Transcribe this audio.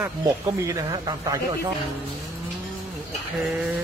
กหมกก็มีนะฮะ ตามสไตล์ที่เราชอบ โอเค